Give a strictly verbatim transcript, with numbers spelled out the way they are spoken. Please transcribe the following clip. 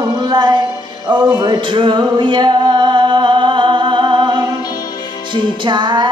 Moonlight overthrew ya. She tied.